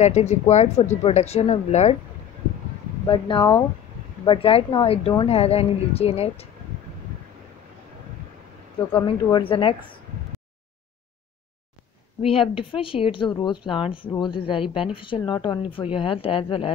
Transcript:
That is required for the production of blood. But right now it don't have any lychee in it. So coming towards the next, we have different shades of rose plants. Rose is very beneficial not only for your health as well as